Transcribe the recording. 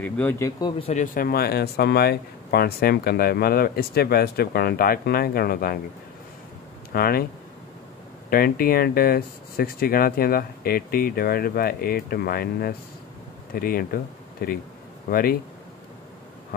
ٻيو جيڪو به سڄو سم آهي پاڻ سيم ڪندا آهيون، مطلب step by step ڪرڻو، ڊائريڪٽ ناهي ڪرڻو توهان کي. هاڻي 20 اينڊ 60 گهڻا ٿي ويندا؟ 80 divided by 8 minus 3 into 3. وري.